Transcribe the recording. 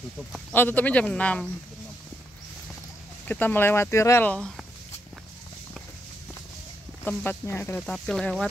Oh, tutupnya jam 6. Kita melewati rel. Tempatnya kereta api lewat.